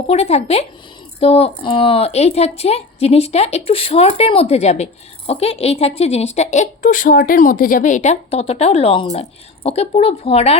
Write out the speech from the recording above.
ওপরে থাকবে। তো এই থাকছে জিনিসটা, একটু শর্টের মধ্যে যাবে। ওকে, এই থাকছে জিনিসটা, একটু শর্টের মধ্যে যাবে, এটা ততটাও লং নয়। ওকে, পুরো ভরা।